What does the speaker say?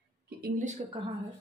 कि इंग्लिश का कहाँ है।